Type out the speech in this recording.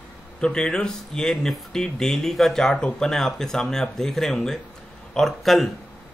तो ट्रेडर्स, ये Nifty daily का चार्ट ओपन है आपके सामने, आप देख रहे होंगे। और कल